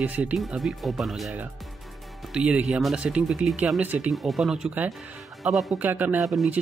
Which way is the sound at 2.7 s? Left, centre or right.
Centre.